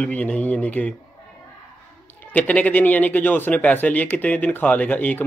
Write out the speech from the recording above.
भी नहीं, यानी कि कितने के दिन, यानी कि जो उसने पैसे लिए, कितने दिन खा लेगा? एक।